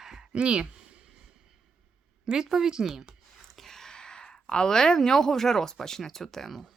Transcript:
Ні. Відповідь ні. Але в нього вже розпач на цю тему.